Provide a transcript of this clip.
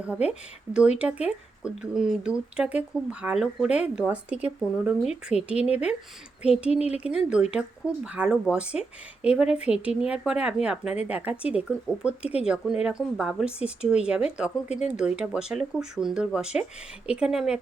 হবে। দইটাকে, দুধটাকে খুব ভালো করে 10 থেকে 15 মিনিট ফেটিয়ে নেবে। ফেটিয়ে নিলে কিন্তু দইটা খুব ভালো বসে। এবারে ফেটিয়ে নেওয়ার পরে আমি আপনাদের দেখাচ্ছি, দেখুন উপর থেকে যখন এরকম বাবল সৃষ্টি হয়ে যাবে তখন কিন্তু দইটা বসালে খুব সুন্দর বসে। এখানে আমি।